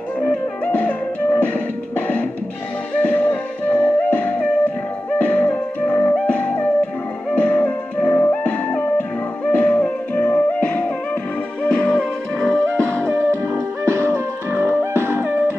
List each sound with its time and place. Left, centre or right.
0.7 s music: left; by 12.6 s centre
12.6 s music: right